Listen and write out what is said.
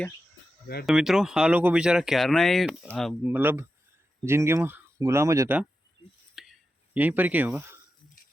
તો મિત્રો, આ લોકો બિચારા ક્યારના એ મતલબ જિંદગીમાં ગુલામ જ હતા. यहीं पर क्या होगा?